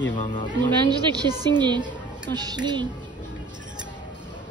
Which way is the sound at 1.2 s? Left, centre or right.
Centre.